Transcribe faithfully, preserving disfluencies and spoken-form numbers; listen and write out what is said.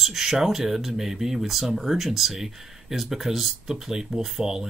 Shouted, maybe with some urgency, is because the plate will fall.